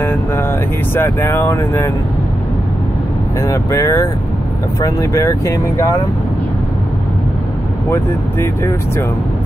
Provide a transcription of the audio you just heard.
He sat down, and then a bear, a friendly bear came and got him? Yeah. What did he do to him?